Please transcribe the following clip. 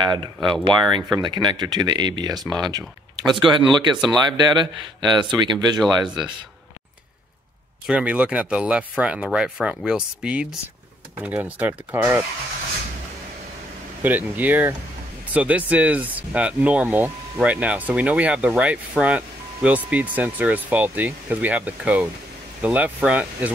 Wiring from the connector to the ABS module. Let's go ahead and look at some live data so we can visualize this. So we're going to be looking at the left front and the right front wheel speeds. I'm going to go ahead and start the car up, put it in gear. So this is normal right now. So we know we have the right front wheel speed sensor is faulty because we have the code. The left front is